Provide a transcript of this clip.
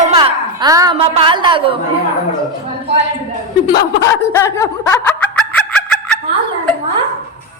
మా పాలు తాగు, మా పాలు తాగమ్మా.